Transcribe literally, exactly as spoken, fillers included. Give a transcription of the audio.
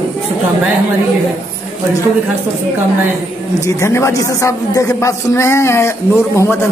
शुभकामनाएं हमारी जो है और इनको भी खासतौर शुभकामनाएं हैं। जी धन्यवाद। जी साहब, देखे बात सुन रहे हैं नूर मोहम्मद।